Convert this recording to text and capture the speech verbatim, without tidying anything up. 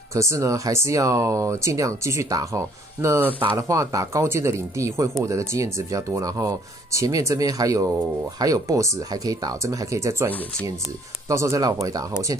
可是呢，还是要尽量继续打哈。那打的话，打高阶的领地会获得的经验值比较多，然后前面这边还有还有 B O S S 还可以打，这边还可以再赚一点经验值，到时候再绕回来打哈。我现在。